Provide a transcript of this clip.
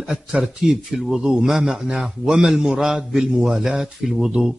الترتيب في الوضوء ما معناه، وما المراد بالموالاة في الوضوء؟